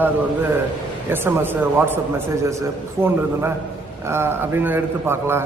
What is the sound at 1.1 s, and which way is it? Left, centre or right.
A man's voice, centre.